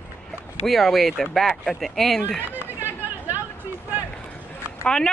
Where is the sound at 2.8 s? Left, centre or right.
Right.